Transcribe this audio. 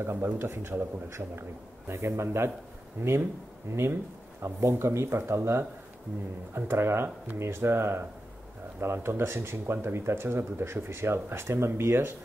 Can Baruta fins a la connexió amb el riu. En aquest mandat anem en bon camí per tal d'entregar més de l'entorn de 150 habitatges de protecció oficial. Estem en vies.